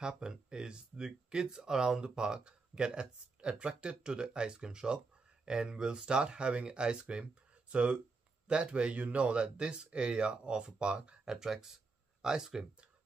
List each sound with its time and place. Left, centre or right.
0.0 s speech: centre
11.3 s speech: centre